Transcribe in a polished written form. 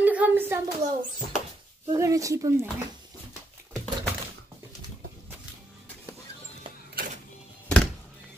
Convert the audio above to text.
In the comments down below. We're gonna keep them there.